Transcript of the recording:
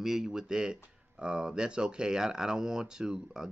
Familiar with that, that's okay. I don't want to